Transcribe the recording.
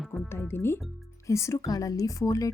ಮಾಡ್ಕೊತಾ ಇದ್ದೀನಿ. ಹೆಸರು ಕಾಳಲ್ಲಿ ಫೋಲೇಟ್.